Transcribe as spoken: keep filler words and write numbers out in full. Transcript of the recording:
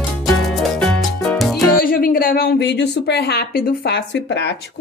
E hoje eu vim gravar um vídeo super rápido, fácil e prático.